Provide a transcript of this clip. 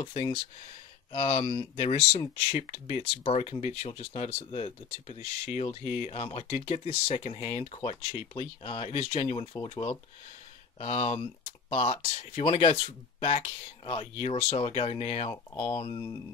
Of things. There is some chipped bits, broken bits. You'll just notice at the tip of this shield here. I did get this second hand quite cheaply. It is genuine Forgeworld. But if you want to go back a year or so ago now on